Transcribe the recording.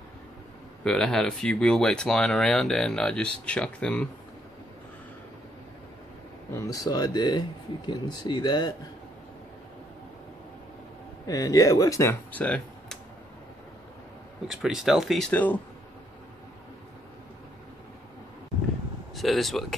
But I had a few wheel weights lying around and I just chucked them on the side there, if you can see that. And yeah, it works now. So looks pretty stealthy still. So this is what the